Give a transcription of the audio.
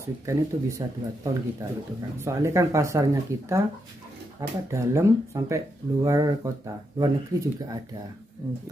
Weekend itu bisa 2 ton kita gitu kan. Soalnya kan pasarnya kita apa dalam sampai luar kota, luar negeri juga ada.